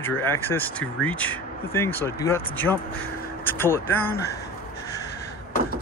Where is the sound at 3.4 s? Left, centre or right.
Centre.